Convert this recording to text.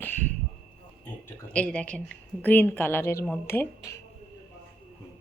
এই যে দেখেন, গ্রিন কালারের মধ্যে।